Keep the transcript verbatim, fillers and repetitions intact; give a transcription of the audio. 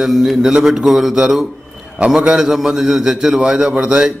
నిలబెట్టుకోగలుగుతారు. అమ్మకానికి సంబంధించిన చర్చలు వాయిదా పడతాయి.